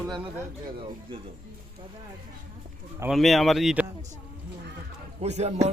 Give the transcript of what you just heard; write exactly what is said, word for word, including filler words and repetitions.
আমার মেয়ে আমার ইটা। কইছি আমি।